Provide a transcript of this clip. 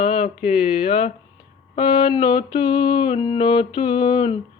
কেয়া নতুন নতুন।